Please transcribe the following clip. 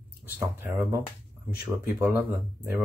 It's not terrible. I'm sure people love them. They were